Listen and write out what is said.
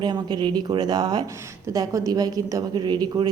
আমাকে রেডি করে দেওয়া হয়। তো দেখো দিভাই কিন্তু আমাকে রেডি করে।